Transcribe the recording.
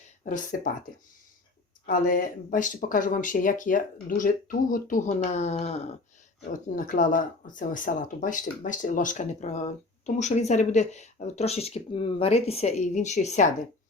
розсипати. Але, бачите, покажу вам ще, як я дуже туго-туго наклала оцього салату. Бачите, ложка не про. Тому що він зараз буде трошечки варитися і він ще сяде.